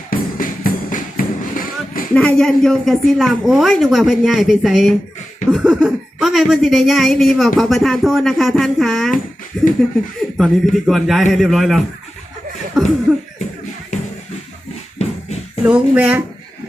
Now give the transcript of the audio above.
นายยันยงกสิลำโอ้ยนึกว่าเพิ่นย้ายไปใส่ ว่าแม่นเพิ่นสิได้ย้ายมีบอกขอประทานโทษนะคะ ท่านคะ ตอนนี้พิธีกรย้ายให้เรียบร้อยแล้ว ลงแม่